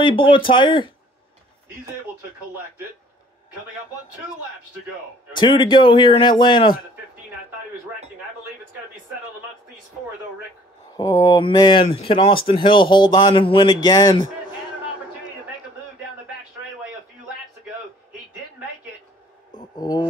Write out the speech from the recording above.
Blow a tire? He's able to collect it. Coming up on 2 laps to go. 2 to go here in Atlanta. 15, I thought he was wrecking. I believe it's going to be settled amongst these four, though, Rick. Oh, man. Can Austin Hill hold on and win again? Had an opportunity to make a move down the back straightaway a few laps ago. He didn't make it. Oh.